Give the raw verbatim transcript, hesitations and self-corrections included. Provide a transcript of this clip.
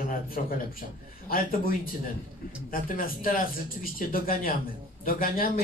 Nawet trochę lepsza. Ale to był incydent. Natomiast teraz rzeczywiście doganiamy. Doganiamy.